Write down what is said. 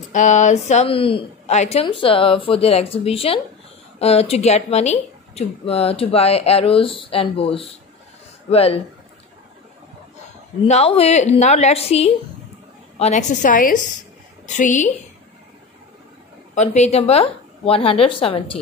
some items for their exhibition to get money to buy arrows and bows. Well, now let's see on exercise 3 on page number 117.